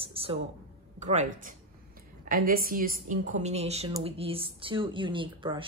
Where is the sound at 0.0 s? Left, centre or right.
Right.